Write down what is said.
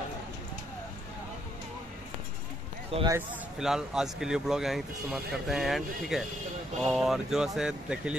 तो गाइस फिलहाल आज के लिए ब्लॉग यहीं तक समाप्त करते हैं एंड, ठीक है। और जो ऐसे देख लिए।